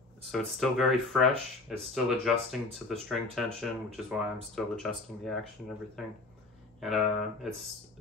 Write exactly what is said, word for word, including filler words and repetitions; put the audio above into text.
So it's still very fresh. It's still adjusting to the string tension, which is why I'm still adjusting the action and everything. And uh, it's